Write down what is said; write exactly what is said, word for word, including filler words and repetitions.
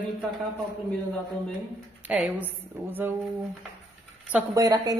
Vir pra cá para o primeiro andar também. É, usa, usa o... Só que o banheiro aqui ainda.